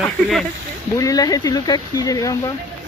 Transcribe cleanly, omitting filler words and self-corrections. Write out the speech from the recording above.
Kan? Bolehlah saya celup kaki je ambil gambar.